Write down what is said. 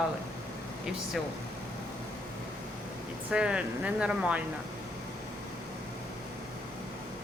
І все. І це ненормально.